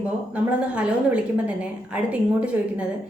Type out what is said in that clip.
നമ്മളൊന്ന് ഹലോ എന്ന് വിളിക്കുമ്പോൾ തന്നെ അടുത്ത് ഇങ്ങോട്ട് ചോദിക്കുന്നത്.